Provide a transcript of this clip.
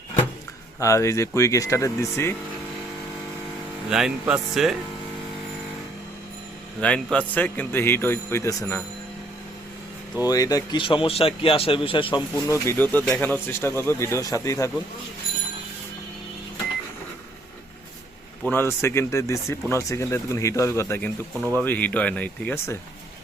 আর এই যে কুইক স্টার্টে দিছি, লাইন পাচ্ছে, লাইন পাচ্ছে, কিন্তু হিট হইতেছে না। তো এটা কি সমস্যা, কি আসার বিষয় সম্পূর্ণ ভিডিওতে দেখানোর চেষ্টা করবো, ভিডিওর সাথেই থাকুন। 15 সেকেন্ডে দিচ্ছি, 15 সেকেন্ডে তখন হিট হওয়ার কথা, কিন্তু কোনোভাবেই হিট হয় নাই, ঠিক আছে।